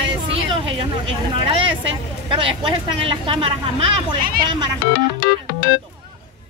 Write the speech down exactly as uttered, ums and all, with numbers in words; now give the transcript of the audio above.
Agradecidos, ellos no, ellos no agradecen, pero después están en las cámaras, amamos las cámaras, amamos al mundo.